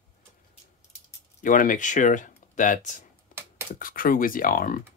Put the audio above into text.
You want to make sure that the screw with the arm